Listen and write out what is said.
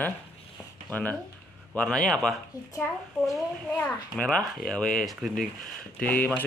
Hah? Mana? Warnanya apa? Hijau, kuning, merah. Merah? Ya wes, grinding. Dimasukin.